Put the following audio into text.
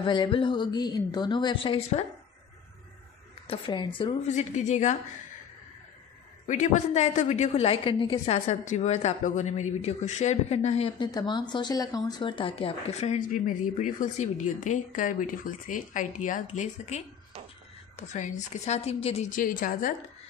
Available होगी इन दोनों websites पर। तो फ्रेंड्स, ज़रूर विज़िट कीजिएगा। वीडियो पसंद आए तो वीडियो को लाइक करने के साथ साथ व्यूअर्स, आप लोगों ने मेरी वीडियो को शेयर भी करना है अपने तमाम सोशल अकाउंट्स पर, ताकि आपके फ्रेंड्स भी मेरी ब्यूटीफुल सी वीडियो देखकर ब्यूटीफुल से आइडियाज़ ले सकें। तो फ्रेंड्स, के साथ ही मुझे दीजिए इजाज़त।